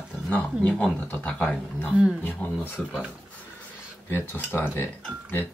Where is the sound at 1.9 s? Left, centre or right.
Centre.